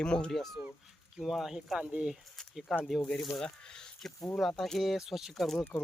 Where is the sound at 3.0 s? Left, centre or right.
Centre.